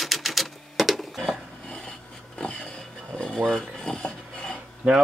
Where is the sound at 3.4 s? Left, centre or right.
Centre.